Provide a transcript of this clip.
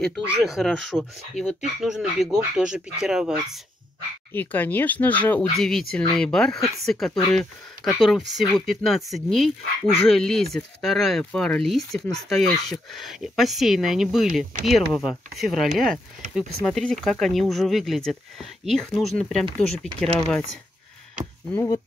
Это уже хорошо. И вот их нужно бегом тоже пикировать. И, конечно же, удивительные бархатцы, которым всего 15 дней, уже лезет вторая пара листьев настоящих. Посеяны они были 1 февраля. Вы посмотрите, как они уже выглядят. Их нужно прям тоже пикировать. Ну вот.